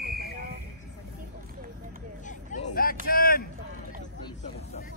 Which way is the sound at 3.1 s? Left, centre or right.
Left.